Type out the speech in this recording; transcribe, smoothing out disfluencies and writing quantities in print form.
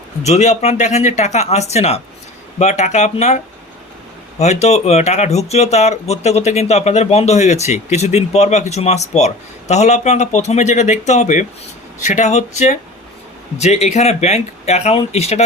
যদি আপনার দেখেন যে টাকা আসছে না বা টাকা আপনার হয়তো টাকা ঢুকছিল, তার করতে করতে কিন্তু আপনাদের বন্ধ হয়ে গেছে কিছুদিন পর বা কিছু মাস পর, তাহলে আপনাকে প্রথমে যেটা দেখতে হবে সেটা হচ্ছে যে এখানে bank account status.